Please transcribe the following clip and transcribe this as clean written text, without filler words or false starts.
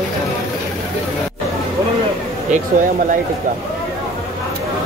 एक सोया मलाई टिक्का।